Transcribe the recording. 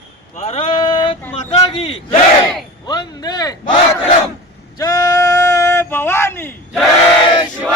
भारत माता की जय! वंदे मातरम! जय भवानी! जय.